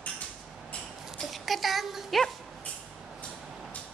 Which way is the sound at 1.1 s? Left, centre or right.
Centre.